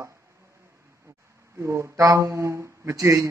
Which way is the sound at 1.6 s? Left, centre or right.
Right.